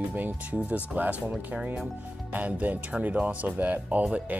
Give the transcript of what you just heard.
Tubing to this glass formicarium and then turn it on so that all the